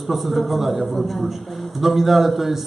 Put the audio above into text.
Procent wykonania, wróć, wróć. W nominale to jest.